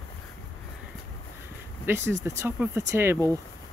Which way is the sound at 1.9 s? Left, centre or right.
Centre.